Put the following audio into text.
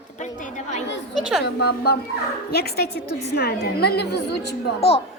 Тепер ти давай. Нічого. Баба. Я, кстати, тут знаю, де. У мене везучі баба. О,